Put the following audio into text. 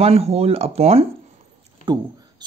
1 whole upon 2.